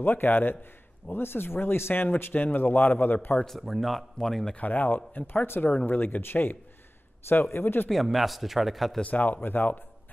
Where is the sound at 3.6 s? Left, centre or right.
Centre.